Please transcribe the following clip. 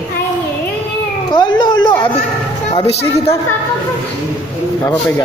Halo, halo, habis ini kita. Apa pegang?